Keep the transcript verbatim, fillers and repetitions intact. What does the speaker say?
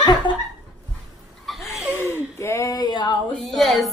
Okay, Yes.